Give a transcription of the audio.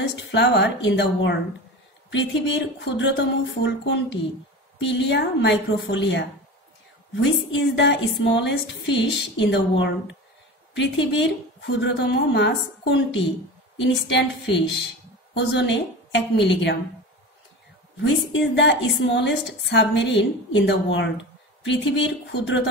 Flower in the world? পৃথিবীর ক্ষুদ্রতম ফুল কোনটি? Pilea microphylla. Which is the smallest fish in the world? পৃথিবীর ক্ষুদ্রতম মাছ কোনটি? ইনস্ট্যান্ট ফিশ, ওজনে 1 milligram. Which is the smallest submarine in the world? পৃথিবীর ক্ষুদ্রতম